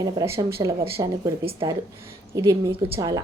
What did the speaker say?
ప్రశంసల వర్షాన్ని కురిపిస్తారు. ఇది మీకు చాలా.